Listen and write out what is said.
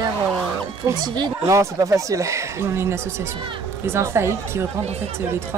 Pontivy. Non, c'est pas facile. Et on est une association, les Infaillibles, qui représente en fait les trois